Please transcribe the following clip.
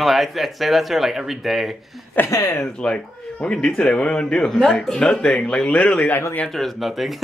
I say that to her like every day. And it's like, what are we going to do today? What are we going to do? Nothing. Like, nothing. Like literally, I know the answer is nothing.